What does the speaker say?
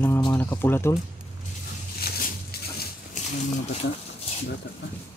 Ng mga nakapula, tol. Yung mga bata. Bata pa.